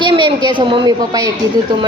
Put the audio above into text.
કેમ એમ કહેશો મમ્મી પપ્પાએ કીધું તું?